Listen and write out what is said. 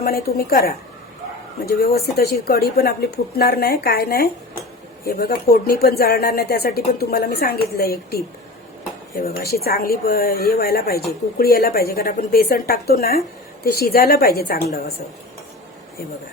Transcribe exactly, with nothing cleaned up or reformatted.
तुम्ही करा, म्हणजे व्यवस्थित अशी कढी पण आपली फुटणार नाही, काय नाही. हे बघा, फोडणी पण जळणार नाही, त्यासाठी पण तुम्हाला मी सांगितलं एक टीप. हे बघा, अशी चांगली हे व्हायला पाहिजे, उकळी यायला पाहिजे, कारण आपण बेसन टाकतो ना, ते शिजायला पाहिजे चांगलं असं. हे बघा.